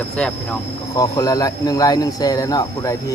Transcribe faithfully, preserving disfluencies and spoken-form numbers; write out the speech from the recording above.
แซ่บๆพี่น้อง ก็ขอคนละไลค์หนึ่งไลค์หนึ่งแชร์แล้วเนาะผู้ใดที่